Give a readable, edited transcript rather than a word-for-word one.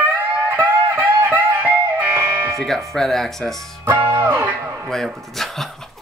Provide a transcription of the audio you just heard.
If you got fret access way up at the top.